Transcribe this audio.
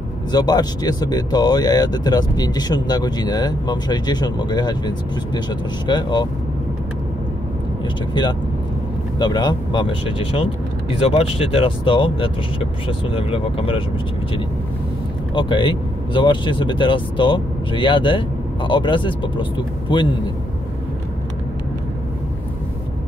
Zobaczcie sobie to, ja jadę teraz 50 na godzinę, mam 60, mogę jechać, więc przyspieszę troszeczkę. O, jeszcze chwila. Dobra, mamy 60. I zobaczcie teraz to, ja troszeczkę przesunę w lewo kamerę, żebyście widzieli. Ok, zobaczcie sobie teraz to, że jadę, a obraz jest po prostu płynny.